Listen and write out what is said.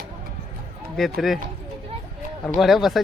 बेहतरे. अरे घोड्या बसायची.